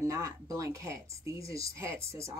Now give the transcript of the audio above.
Not blank hats. These is hats that's